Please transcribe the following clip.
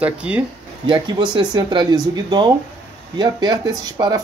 Aqui, e aqui você centraliza o guidão e aperta esses parafusos.